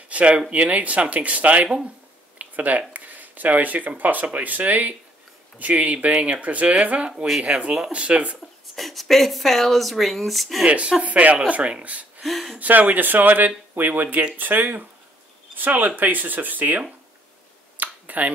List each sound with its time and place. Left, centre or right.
0.1 s a sound: right
0.5 s speech: right
2.3 s a sound: right
2.9 s speech: right
8.7 s speech: centre
10.6 s speech: right
12.2 s speech: centre
12.5 s speech: right
17.7 s a sound: right